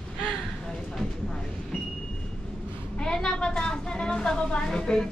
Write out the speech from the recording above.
Ayan na, pataas na naman, pababa na.